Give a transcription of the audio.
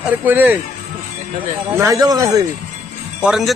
আরে কই রে? নাই যাওয়া কাছে। অরেঞ্জের।